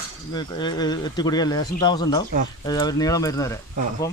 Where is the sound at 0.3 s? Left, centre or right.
Centre.